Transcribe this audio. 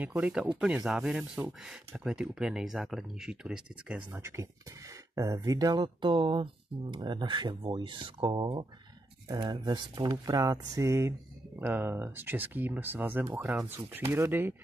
Několik a úplně závěrem jsou takové ty úplně nejzákladnější turistické značky. Vydalo to naše vojsko ve spolupráci s Českým svazem ochránců přírody.